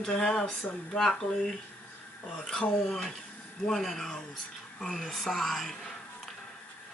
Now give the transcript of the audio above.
To have some broccoli or corn, one of those on the side.